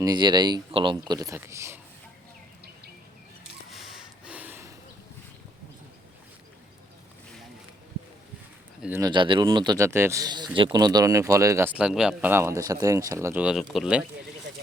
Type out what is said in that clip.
নিজেরাই কলম করে থাকি। এই জন্য যাদের উন্নত জাতের যে কোনো ধরনের ফলের গাছ লাগবে, আপনারা আমাদের সাথে ইনশাল্লাহ যোগাযোগ করলে।